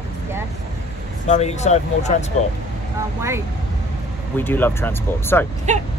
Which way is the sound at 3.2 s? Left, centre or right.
Centre.